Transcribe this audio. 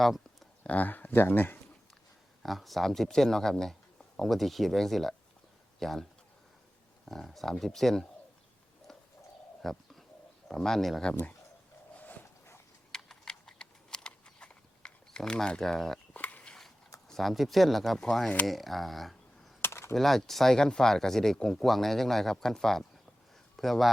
ครับ อาจารย์นี่ เอา30 เส้นเนาะครับนี่ผมก็สิขีดไว้จังซี่แหละ อาจารย์30 เส้น ครับ ประมาณนี้แหละครับนี่ ส่วนมากก็30 เส้นแหละครับขอให้ เวลาใส่คันฟาดก็สิได้กว้างๆแหน่จักหน่อยครับคันฟาด เพื่อว่า